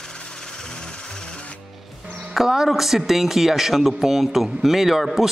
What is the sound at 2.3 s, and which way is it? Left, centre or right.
A man's voice, centre.